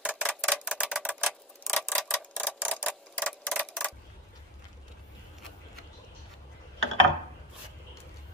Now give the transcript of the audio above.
(no speech)